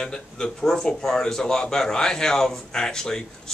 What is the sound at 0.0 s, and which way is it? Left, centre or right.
Speech, centre.